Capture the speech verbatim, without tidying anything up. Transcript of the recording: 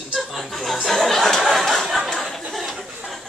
Encore.